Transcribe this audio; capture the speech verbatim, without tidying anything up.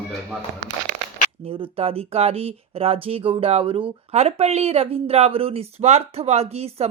ಒಂದೆರಡು ಮಾತುಗಳನ್ನು. ನಿವೃತ್ತ ಅಧಿಕಾರಿ ರಾಜೇಗೌಡ ಅವರು, ಹರಪಳ್ಳಿ ರವೀಂದ್ರ ಅವರು ನಿಸ್ವಾರ್ಥವಾಗಿ.